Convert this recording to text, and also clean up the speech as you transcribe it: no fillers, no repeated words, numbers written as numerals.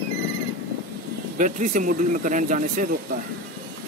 Battery से module में current जाने से रोकता है।